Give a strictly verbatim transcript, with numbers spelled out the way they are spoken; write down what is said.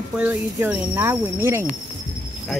Puedo ir yo de Nagui, miren.